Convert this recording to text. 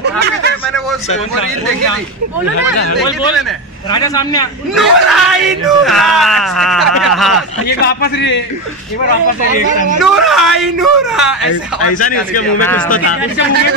मैंने वो रील देखी थी। बोलो ना। बोल बोल राजा सामने। नूरा नूरा। ये वापस एक बार वापस। नूरा नूरा ऐसा नहीं, उसके मुंह में कुछ तो था। उसके मुंह में।